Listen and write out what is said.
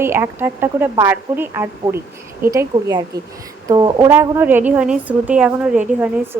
একটা একটা করে বার করি আর পরি, এটাই করি আর কি। তো ওরা এখনও রেডি হয়নি, শ্রুতি এখনও রেডি হয়নি।